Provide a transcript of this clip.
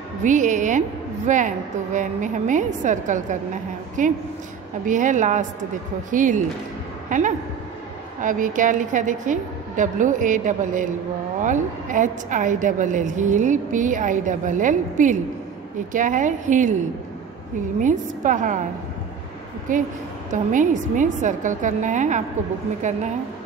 VAN van, तो van में हमें सर्कल करना है। ओके, अब ये है लास्ट, देखो हिल है ना। अब ये क्या लिखा है देखिए, WALL wall, HILL hill, PILL pill। ये क्या है? हिल, हिल मीन्स पहाड़। ओके, तो हमें इसमें सर्कल करना है, आपको बुक में करना है।